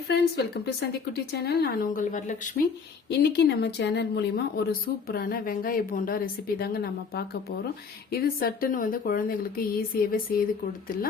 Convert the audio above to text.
Friends, welcome to Sandhyakutti channel. நான் உங்கள் வரலட்சுமி. இன்னைக்கு நம்ம சேனல் மூலிமா ஒரு சூப்பரான வெங்காய போண்டா ரெசிபி தாங்க நம்ம பார்க்க போகிறோம். இது சட்டுன்னு வந்து குழந்தைங்களுக்கு ஈஸியாகவே செய்து கொடுத்துடலாம்.